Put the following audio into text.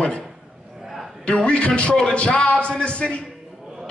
Winning? Do we control the jobs in this city?